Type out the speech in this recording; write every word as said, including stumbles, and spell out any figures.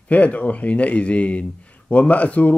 فيدعو حينئذ. ومأثور.